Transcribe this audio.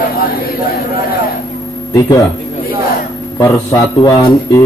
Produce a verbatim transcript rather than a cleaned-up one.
Tiga. Persatuan.